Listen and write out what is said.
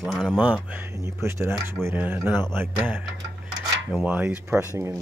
Line them up and you push that actuator in and out like that. And while he's pressing and